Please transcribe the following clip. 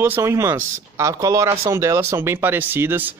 Duas são irmãs. A coloração delas são bem parecidas.